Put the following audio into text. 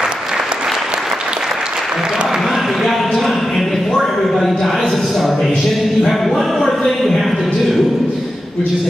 But doggone, we got it done. And before everybody dies of starvation, you have one more thing you have to do, which is to